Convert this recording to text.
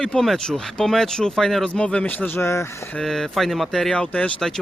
I po meczu fajne rozmowy, myślę, że fajny materiał też. Dajcie